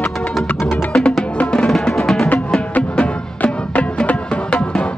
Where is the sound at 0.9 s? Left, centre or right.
Centre.